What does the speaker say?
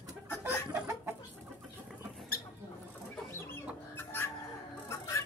(no speech)